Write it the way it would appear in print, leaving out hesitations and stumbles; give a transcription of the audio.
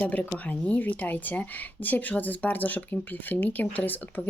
Dobry kochani, witajcie. Dzisiaj przychodzę z bardzo szybkim filmikiem, który jest odpowiedzią.